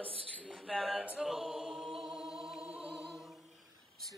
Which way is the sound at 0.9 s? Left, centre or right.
Centre.